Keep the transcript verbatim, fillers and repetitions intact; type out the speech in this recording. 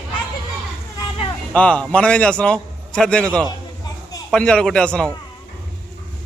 ఆ, మనం ఏం చేస్తున్నాం? చెత్త దెంగుతున్నాం, పని చెడగొట్టేస్తున్నాం.